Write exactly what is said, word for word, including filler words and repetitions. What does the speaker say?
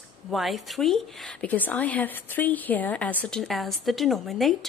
Why three? Because I have three here as, as the denominator.